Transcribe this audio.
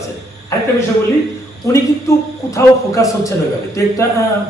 আরেকটা বিষয় বলি, উনি কিন্তু কোথাও ফোকাস হচ্ছেন ওইভাবে। তো একটা।